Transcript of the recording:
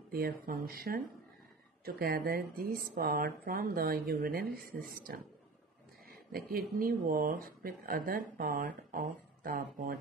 Their function: to gather these parts from the urinary system. The kidney works with other part of the body.